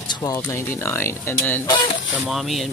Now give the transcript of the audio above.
$12.99. And then the Mommy and